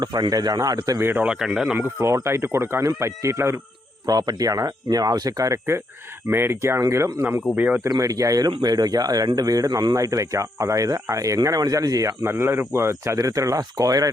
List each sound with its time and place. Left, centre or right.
0.0 s a man's voice: right
1.0 s speech: right
1.3 s speech: centre
2.0 s speech: right
4.0 s speech: right
6.3 s speech: right
7.5 s speech: right
7.9 s speech: right
12.2 s speech: right